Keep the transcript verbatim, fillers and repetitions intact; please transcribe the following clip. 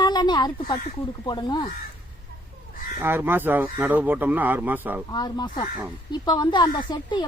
நாள் அறுத்து பட்டு கூடுக்கு போடணும்? ஆறு மாதம் ஆகும். நடவு போட்டோம்னா ஆறு மாதம் ஆகும். ஆறு மாசம். ஆமாம். இப்போ வந்து அந்த செட்டு.